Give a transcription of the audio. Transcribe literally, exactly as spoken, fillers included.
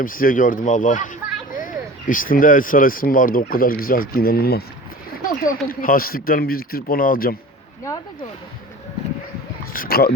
Şemsiye gördüm Allah. Üstünde Elsa resim vardı, o kadar güzel ki inanılmaz. Harçlıklarımı biriktirip onu alacağım. Nerede gördün? Ka-